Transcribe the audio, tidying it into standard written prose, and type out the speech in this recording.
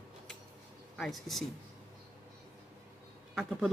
Ah, esqueci. A tampa do